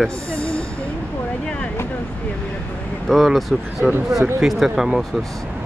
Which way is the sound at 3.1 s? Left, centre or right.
Centre.